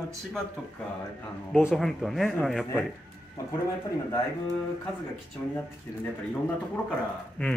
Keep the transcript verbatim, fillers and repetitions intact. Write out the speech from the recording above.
千葉とかあの房総半島ね、そうですね。あ、やっぱり。まあ、これもやっぱり今だいぶ数が貴重になってきてるんで、やっぱりいろんなところから。うん。